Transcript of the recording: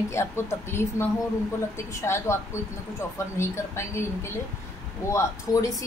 कि आपको तकलीफ ना हो और उनको लगता है कि शायद वो आपको इतना कुछ ऑफर नहीं कर पाएंगे, इनके लिए वो थोड़ी सी।